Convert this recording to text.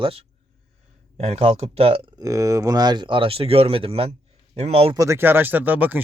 Yani kalkıp da bunu her araçta görmedim ben. Ne bileyim, Avrupa'daki araçlarda bakın.